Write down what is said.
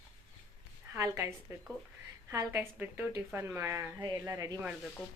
ಹಾಲು ಕಾಯಿಸ್ಬೇಕು. ಹಾಲು ಕಾಯಿಸ್ಬಿಟ್ಟು ಟಿಫನ್ ಎಲ್ಲ ರೆಡಿ ಮಾಡಬೇಕು.